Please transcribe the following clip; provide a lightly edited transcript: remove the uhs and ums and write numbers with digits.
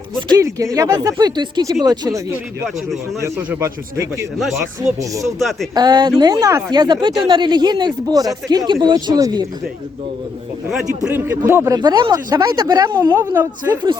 Скільки? Я вас запитую, скільки було чоловік? Бачили, що Я теж бачив, скільки вас наші хлопці, було. солдати. Не нас, я запитую на релігійних зборах, скільки було чоловік. Раді примки. Добре, беремо, давайте беремо умовно цифру.